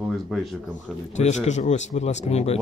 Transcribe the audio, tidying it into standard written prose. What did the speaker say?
Були з бейджиком ходити. То я ж кажу, ось, будь ласка, мій бейдж.